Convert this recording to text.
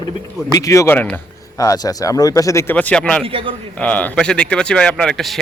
বিক্রিও করেন না। আচ্ছা আচ্ছা, আমরা ওই পাশে দেখতে পাচ্ছি আপনার, পাশে দেখতে পাচ্ছি ভাই আপনার একটা।